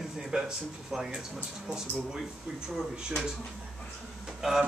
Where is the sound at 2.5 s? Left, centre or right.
Right.